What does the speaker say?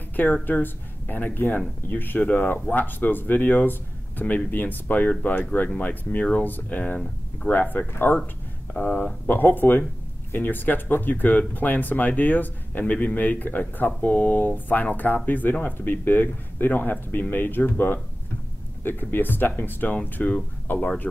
Characters. And again, you should watch those videos to maybe be inspired by Greg Mike's murals and graphic art. But hopefully, in your sketchbook, you could plan some ideas and maybe make a couple final copies. They don't have to be big, they don't have to be major, but it could be a stepping stone to a larger